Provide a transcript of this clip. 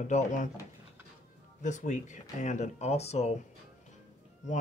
Adult one this week, and then also one.